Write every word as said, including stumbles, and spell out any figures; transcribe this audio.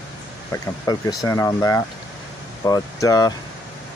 If I can focus in on that. But uh,